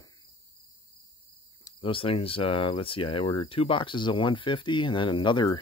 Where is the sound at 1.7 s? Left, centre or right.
Left.